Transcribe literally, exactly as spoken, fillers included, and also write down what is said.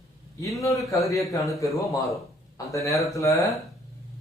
இன்னொரு கதிரியக்க அணுக்கருவா மாறும். அந்த நேரத்துல.